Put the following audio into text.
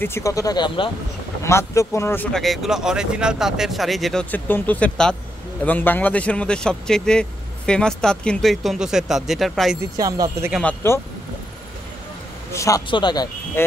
দিচ্ছি কত টাকায় আমরা? মাত্র 1500 টাকা। এগুলো অরিজিনাল তাঁতের শাড়ি, যেটা হচ্ছে তন্তুসের তাঁত, এবং বাংলাদেশের মধ্যে সবচেয়ে ফেমাস তাঁত কিন্তু এই তন্তুসের তাঁত, যেটার প্রাইস দিচ্ছি আমরা আপনাদেরকে মাত্র 700 টাকায়।